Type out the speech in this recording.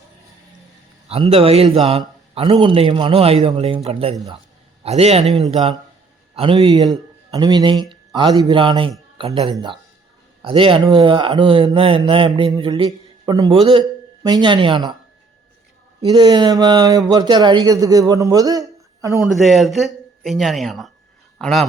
அந்த வகையில்தான் அணுகுண்டையும் அணு ஆயுதங்களையும் கண்டறிந்தான். அதே அணுவில்தான் அணுவியல் அணுவினை ஆதிபிரானை கண்டறிந்தான். அதே அணு அணு என்ன என்ன அப்படின்னு சொல்லி பண்ணும்போது மெய்ஞானி ஆனான். இது பொறுத்தார் அழிக்கிறதுக்கு பண்ணும்போது அணுகுண்டு தயாரித்து விஞ்ஞானி ஆனான். ஆனால்.